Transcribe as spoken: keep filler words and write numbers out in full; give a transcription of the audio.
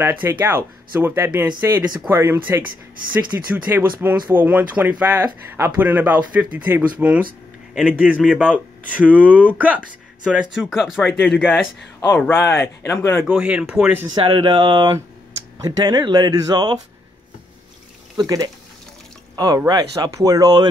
I take out. So with that being said, this aquarium takes sixty-two tablespoons for a one twenty-five. I put in about fifty tablespoons, and it gives me about two cups. So that's two cups right there, you guys. All right, and I'm gonna go ahead and pour this inside of the uh, container, let it dissolve. Look at that. All right, so I poured it all in.